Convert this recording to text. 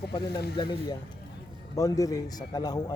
Pa rin ng Minglanilla, boundary sa Kalahuan.